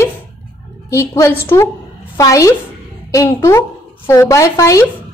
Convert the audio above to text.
Equals to 5 into 4 by 5.